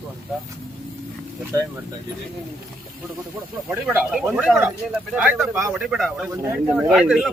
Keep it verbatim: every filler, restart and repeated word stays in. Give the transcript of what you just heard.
ಅಂತ ಒತ್ತಾಯ ಮಾಡ್ತಾ ಇದ್ದೀವಿ. ಹೊಡಿಬೇಡ, ಹೊಡಿಬೇಡ. ಆಯ್ತಪ್ಪ, ಹೊಡಿಬೇಡ, ಹೊಡಿಬೇಡ. ಆಯ್ತು, ಇಲ್ಲ.